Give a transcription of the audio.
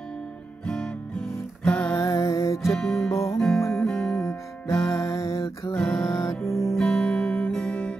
តែចិត្តបងមិនដែលខ្លាច។